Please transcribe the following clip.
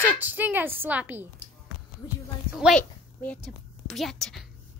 Such thing as sloppy. Would you like to? Wait, we have to.